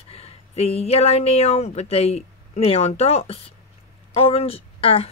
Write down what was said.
The yellow neon with the neon dots, orange,